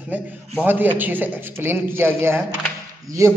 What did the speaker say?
इसमें बहुत ही अच्छे से एक्सप्लेन किया गया है। ये।